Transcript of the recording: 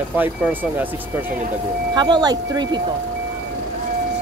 Five person or six person in the group. How about like three people?